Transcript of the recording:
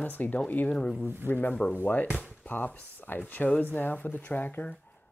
Honestly don't even remember what pops I chose now for the tracker.